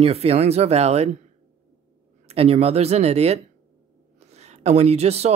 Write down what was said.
Your feelings are valid, and your mother's an idiot. And when you just saw